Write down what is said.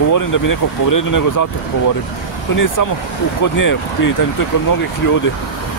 Govorim da bi nekog povredio, nego zato govorim. To nije samo kod nje u pitanju, to je kod mnogih ljudi.